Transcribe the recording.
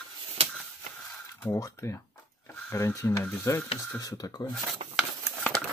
Ух ты. Гарантийное обязательство, все такое.